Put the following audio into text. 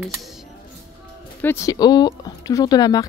Petit haut, toujours de la marque.